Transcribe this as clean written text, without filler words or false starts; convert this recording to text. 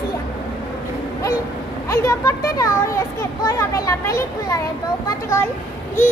El reporte de hoy es que voy a ver la película de Paw Patrol. Y